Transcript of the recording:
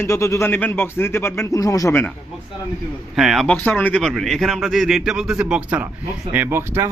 যত জুতা নেবেন বক্স নিতে পারবেন, কোনো সমস্যা হবে না। বক্স ছাড়া নিতে পারবেন। হ্যাঁ, আর বক্স ছাড়াও নিতে পারবেন। এখানে আমরা যে রেটটা বলতেছি বক্স ছাড়া, বক্সটা।